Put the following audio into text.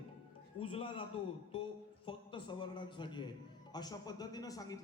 उजला जातो तो फक्त सवर्णांसाठी आहे, अशा पद्धतीनं सांगितलं.